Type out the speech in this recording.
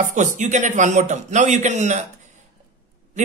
Of course, you can write one more term. Now you can